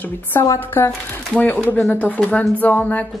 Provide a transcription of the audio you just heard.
Zrobić sałatkę, moje ulubione tofu wędzone.